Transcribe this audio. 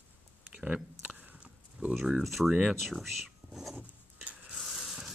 Okay, those are your three answers.